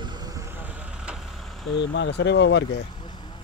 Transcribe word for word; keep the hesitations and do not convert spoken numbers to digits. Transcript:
ए मागं सरे बाबा बारके.